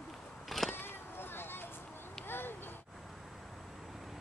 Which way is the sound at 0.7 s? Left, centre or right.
Left.